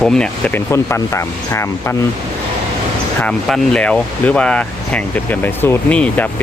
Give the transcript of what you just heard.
ผมเนี่ยจะเป็นคนปั่นตามห้ามปั่นแล้ว หรือว่าแห้งจนเกินไปสูตรนี่จะเป็น